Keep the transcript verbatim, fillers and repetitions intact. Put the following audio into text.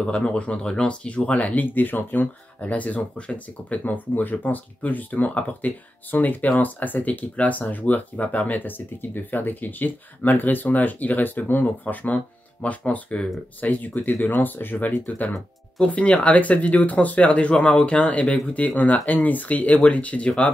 Vraiment rejoindre Lens qui jouera la Ligue des Champions la saison prochaine, c'est complètement fou. Moi je pense qu'il peut justement apporter son expérience à cette équipe-là. C'est un joueur qui va permettre à cette équipe de faire des clean sheets. Malgré son âge, il reste bon. Donc franchement, moi je pense que Saïss du côté de Lens, je valide totalement. Pour finir avec cette vidéo transfert des joueurs marocains, eh bien écoutez, on a En-Nesyri et Walid Cheddira.